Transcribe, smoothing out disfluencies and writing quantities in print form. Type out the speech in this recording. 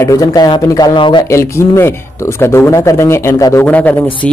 Hydrogen का यहाँ पे निकालना होगा एल्कीन में, तो उसका 2 गुना कर देंगे, एन का 2 गुना कर देंगे, सी।